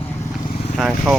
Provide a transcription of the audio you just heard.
ทางเข้า